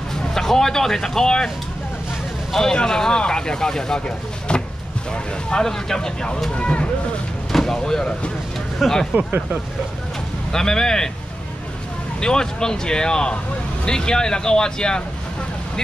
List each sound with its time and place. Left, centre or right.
0.1 s speech: centre
2.5 s speech: centre
4.5 s speech: left
6.5 s speech: left
7.5 s speech: centre
8.8 s speech: centre
10.5 s speech: centre
12.2 s speech: centre